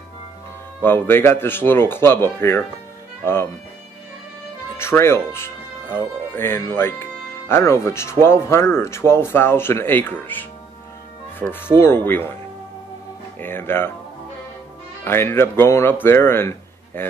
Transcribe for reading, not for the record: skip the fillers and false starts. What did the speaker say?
Well, they got this little club up here, trails, in like, I don't know if it's 1,200 or 12,000 acres for four-wheeling. And I ended up going up there and